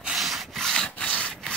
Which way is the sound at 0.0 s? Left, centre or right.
Centre.